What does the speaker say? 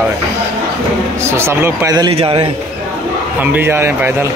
सो सब लोग पैदल ही जा रहे हैं, हम भी जा रहे हैं पैदल।